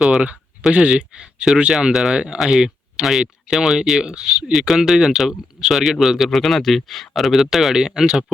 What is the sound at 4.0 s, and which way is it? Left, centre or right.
Speech, right.